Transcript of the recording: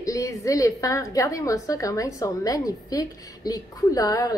Les éléphants, regardez-moi ça, comment ils sont magnifiques. Les couleurs,